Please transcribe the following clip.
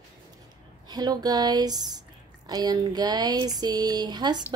Hello guys. Ayan guys, si husband.